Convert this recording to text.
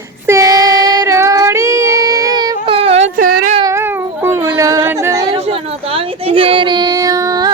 શેરડીએ પથરો ફૂલા ઘેરે.